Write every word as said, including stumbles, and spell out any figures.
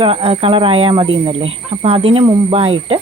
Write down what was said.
കളറായാൽ മതി എന്നല്ലേ. അപ്പോൾ അതിന് മുമ്പായിട്ട്.